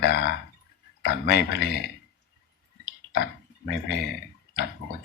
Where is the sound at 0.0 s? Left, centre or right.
Left.